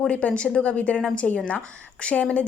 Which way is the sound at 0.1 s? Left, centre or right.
Left.